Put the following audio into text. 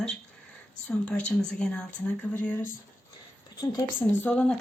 Son parçamızı gene altına kıvırıyoruz. Bütün tepsimiz dolana